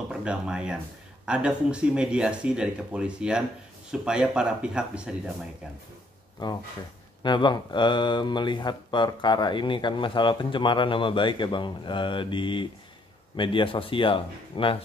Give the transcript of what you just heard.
Perdamaian. Ada fungsi mediasi dari kepolisian supaya para pihak bisa didamaikan. Oke. Nah Bang, melihat perkara ini kan masalah pencemaran nama baik ya Bang, di media sosial. Nah,